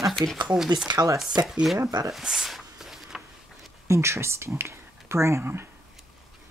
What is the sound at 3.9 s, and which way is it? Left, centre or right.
Speech, right.